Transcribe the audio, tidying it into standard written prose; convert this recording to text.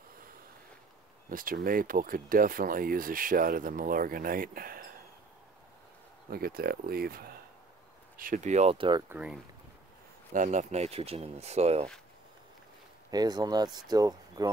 Mr. Maple could definitely use a shot of the Milorganite. Look at that leaf. Should be all dark green. Not enough nitrogen in the soil. Hazelnuts still growing.